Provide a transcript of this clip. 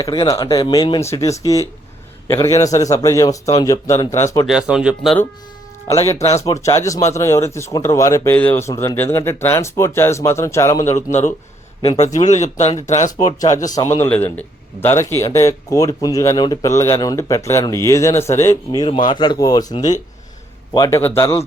ఎక్కడికైనా అంటే main main సిటీస్కి ఎక్కడికైనా సరే సప్లై చేస్తామని చెప్తున్నారు, ట్రాన్స్పోర్ట్ చేస్తామని చెప్తున్నారు. అలాగే ట్రాన్స్పోర్ట్ ఛార్జెస్ మాత్రం ఎవరైతే తీసుకుంటారో వారే పే చేయవలసి ఉంటుందండి. ఎందుకంటే ట్రాన్స్పోర్ట్ ఛార్జెస్ మాత్రం చాలామంది అడుగుతున్నారు. నేను ప్రతి వీడియోలో చెప్తానండి, ట్రాన్స్పోర్ట్ ఛార్జెస్ సంబంధం లేదండి ధరకి. అంటే కోడి పుంజు కానివ్వండి, పిల్లలు కానివ్వండి, పెట్టలు కానివ్వండి, ఏదైనా సరే మీరు మాట్లాడుకోవాల్సింది వాటి యొక్క ధరలు.